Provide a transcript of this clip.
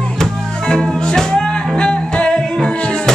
Change.